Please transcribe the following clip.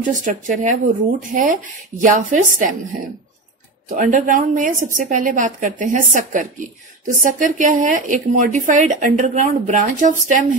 जो स्ट्रक्चर है वो रूट है या फिर स्टेम है। तो अंडरग्राउंड में सबसे पहले बात करते हैं सक्कर की। तो सक्कर क्या है? एक modified underground branch of stem।